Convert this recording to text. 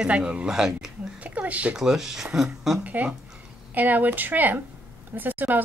It's like leg. Ticklish. Ticklish. Okay. And I would trim. Let's assume I was